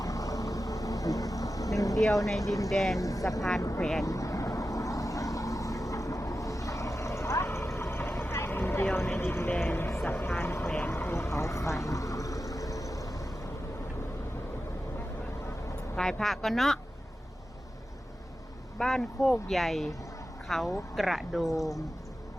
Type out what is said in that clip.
หนึ่งเดียวในดินแดนสะพานแขวน หนึ่งเดียวในดินแดนสะพานแขวนภูเขาไฟ ไหว้พระก็เนาะ บ้านโคกใหญ่เขากระโดง